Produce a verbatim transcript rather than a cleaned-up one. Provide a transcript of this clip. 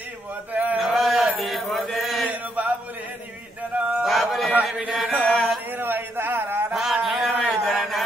పోతే నేను బాబు లేని బిడ్డను, బాబు లేని బిడ్డను, నేను వైదారా. నేను వైదారా.